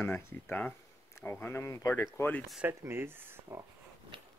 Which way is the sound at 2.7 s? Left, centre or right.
Right.